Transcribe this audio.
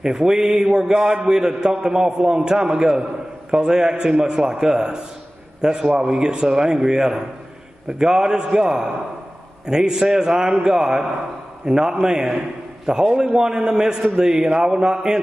If we were God, we'd have thumped them off a long time ago because they act too much like us. That's why we get so angry at them. But God is God. And He says, I'm God and not man. The Holy One in the midst of thee, and I will not enter.